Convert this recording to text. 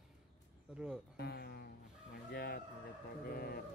Terus. Nah, manjat, manjat pagar.